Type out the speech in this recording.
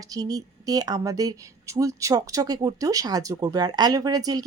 চিনিতে আমাদের চুল চকচকে করতেও সাহায্য করবে। আর aloe vera gel.